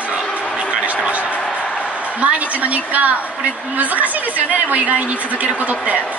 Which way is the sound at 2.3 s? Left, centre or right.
Right.